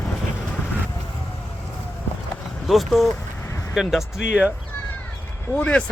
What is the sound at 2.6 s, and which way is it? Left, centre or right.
Speech, centre.